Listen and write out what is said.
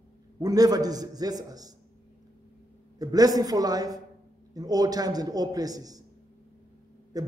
who never deserts us. A blessing for life in all times and all places. A